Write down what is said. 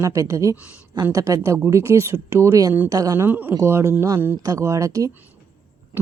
పెద్దది. అంత పెద్ద గుడికి చుట్టూరు ఎంతగానో గోడ ఉందో అంత గోడకి.